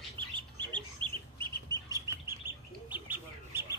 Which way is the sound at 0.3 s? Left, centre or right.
Centre.